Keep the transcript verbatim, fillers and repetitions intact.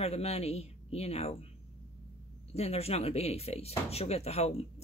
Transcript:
Her the money, you know, then there's not gonna be any fees. She'll get the whole.